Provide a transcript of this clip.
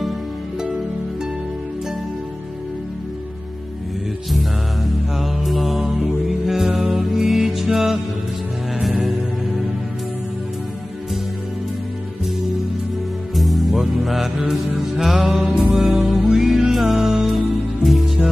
It's not how long we held each other's hand. What matters is how well we loved each other.